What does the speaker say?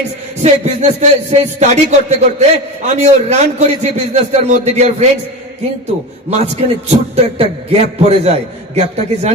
সেই বিজনেসটা সেই স্টাডি করতে করতে আমিও রান করেছি বিজনেসটার মধ্যে, ডিয়ার ফ্রেন্ডস। কিন্তু মাঝখানে ছোট্ট একটা গ্যাপ পড়ে যায়। গ্যাপটাকে জানেন?